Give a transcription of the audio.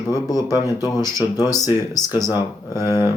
Ви були певні того, що досі сказав.